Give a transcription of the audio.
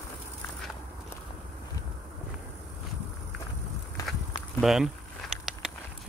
Ben.